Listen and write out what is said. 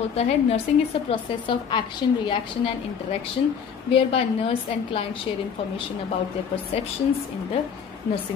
बोलता है nursing is a process of action, reaction and interaction whereby nurse and client share information about their perceptions in the nursing.